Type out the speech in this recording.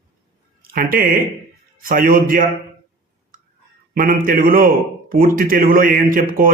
అంటే సయోధ్య. మనం తెలుగులో, పూర్తి తెలుగులో ఏం చెప్పుకోవచ్చు?